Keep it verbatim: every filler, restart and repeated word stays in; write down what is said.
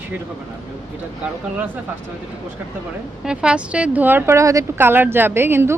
Shade হবে না, এটা গাঢ় কালার আছে, ফার্স্টে হয়তো একটু কোষ কাটতে পারে। মানে ফার্স্টে ধোয়ার পরে হয়তো একটু কালার যাবে, কিন্তু।